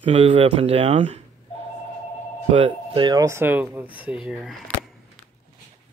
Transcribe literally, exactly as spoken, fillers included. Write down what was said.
Move up and down, but they also, let's see here.